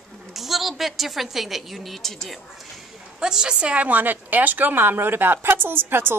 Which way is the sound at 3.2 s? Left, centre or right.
Centre.